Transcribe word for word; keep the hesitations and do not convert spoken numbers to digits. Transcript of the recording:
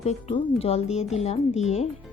একটু জল দিয়ে দিলাম, দিয়ে।